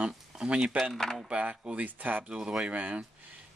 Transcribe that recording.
And when you bend them all back, all these tabs all the way round,